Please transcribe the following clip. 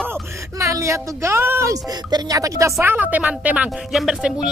Nah lihat tuh guys, ternyata kita salah teman-teman. Yang bersembunyi.